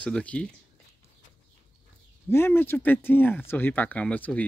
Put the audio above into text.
Essa daqui. Né, minha chupetinha? Sorri pra câmera, sorri.